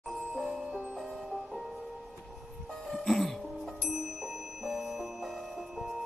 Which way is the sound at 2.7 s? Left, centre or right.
Centre.